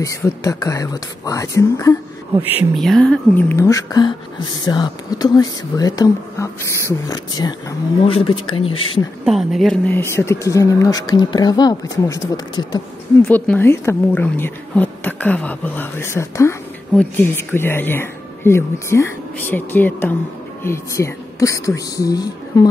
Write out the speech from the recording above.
То есть вот такая вот впадинка. В общем, я немножко запуталась в этом абсурде. Может быть, конечно. Да, наверное, все-таки я немножко не права. Быть может, вот где-то вот на этом уровне. Вот такова была высота. Вот здесь гуляли люди, всякие там эти пастухи.